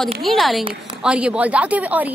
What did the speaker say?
ही डालेंगे और ये बॉल डालते हुए और।